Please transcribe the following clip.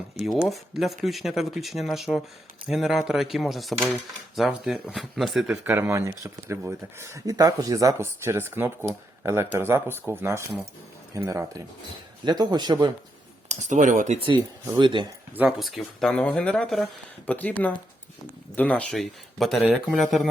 І off для включення та виключення нашого генератора, який можна з собою завжди носити в кармані, якщо потребуєте. І також є запуск через кнопку електрозапуску в нашому генераторі. Для того, щоб створювати ці види запусків даного генератора, потрібно до нашої батареї акумуляторної.